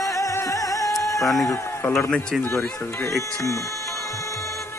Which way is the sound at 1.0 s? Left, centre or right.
Left.